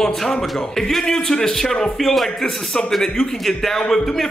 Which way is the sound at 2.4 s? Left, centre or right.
Left.